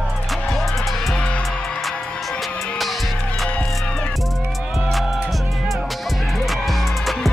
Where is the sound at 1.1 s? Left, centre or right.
Left.